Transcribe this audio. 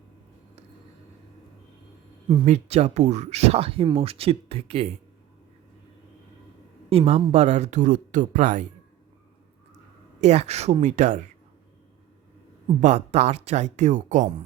মির্জাপুর শাহী মসজিদ থেকে ইমামবাড়ার দূরত্ব প্রায় 100 মিটার বা তার চাইতেও কম।